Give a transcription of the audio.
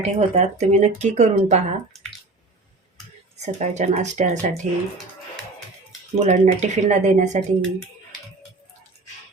होतात. तुम्ही नक्की करून पहा. सकाळच्या नाश्त्यासाठी, मुलांना टिफिनला देण्यासाठी.